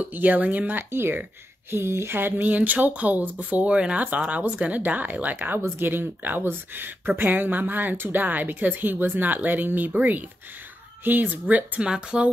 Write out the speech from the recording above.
Yelling in my ear. He had me in chokeholds before, and I thought I was gonna die. Like, I was preparing my mind to die because he was not letting me breathe. He's ripped my clothes.